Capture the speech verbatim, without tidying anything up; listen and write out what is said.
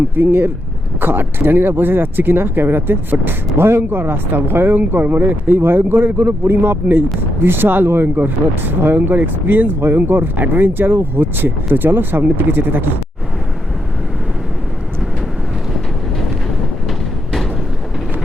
জাম্পিংয়ের খাট, জানি না বোঝা যাচ্ছে কিনা ক্যামেরাতে, বাট ভয়ঙ্কর রাস্তা, ভয়ঙ্কর, মানে এই ভয়ঙ্করের কোনো পরিমাপ নেই, বিশাল ভয়ঙ্কর, বাট ভয়ঙ্কর এক্সপিরিয়েন্স, ভয়ঙ্কর অ্যাডভেঞ্চারও হচ্ছে। তো চলো সামনের দিকে যেতে থাকি।